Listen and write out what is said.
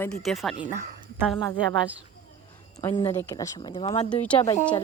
দিতে পারি না, তার মাঝে আবার অন্য রেখে সময় দেবো। আমার দুইটা বাচ্চা।